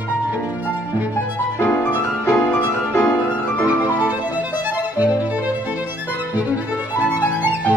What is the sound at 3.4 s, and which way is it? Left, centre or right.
Music, left.